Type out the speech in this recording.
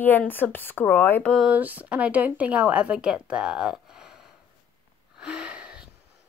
Subscribers, and I don't think I'll ever get there.